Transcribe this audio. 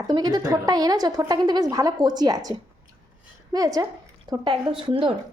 তুমি কিন্তু থোরটা এনেছো, থোরটা কিন্তু বেশ ভালো কচি আছে, বুঝেছো? থোরটা একদম সুন্দর।